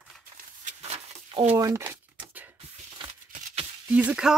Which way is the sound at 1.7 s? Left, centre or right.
Right.